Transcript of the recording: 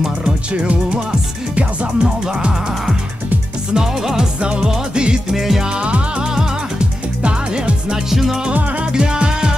Морочил вас Казанова. Снова заводит меня танец ночного огня.